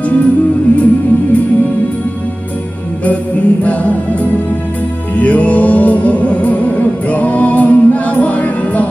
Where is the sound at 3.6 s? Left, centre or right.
Left.